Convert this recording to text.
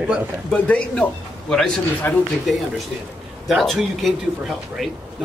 But they, no, what I said is I don't think they understand it. That's who you came to for help, right?